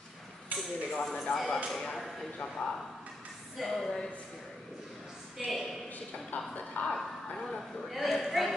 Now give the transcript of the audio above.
She's gonna go on the dog walk again and jump off. Oh, that is scary. Stay. She jumped off the top. I don't know if it worked. Ellie, break.